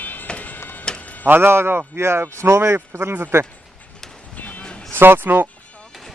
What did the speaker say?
आ जाओ आ जाओ, ये स्नो में फिसल नहीं सकते। Salt snow.